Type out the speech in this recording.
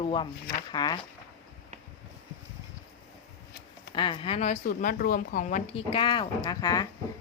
รวมนะคะ ฮานอยสูตรมัดรวมของวันที่ 9 นะคะ